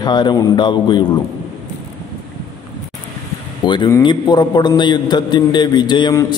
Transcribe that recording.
പരിഹാരമുണ്ടാവുകയുള്ളൂ. ഒരുങ്ങിപ്പുറപ്പെടുന്ന യുദ്ധത്തിന്റെ വിജയം.